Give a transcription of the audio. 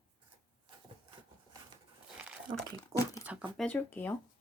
이렇게 있고 잠깐 빼줄게요.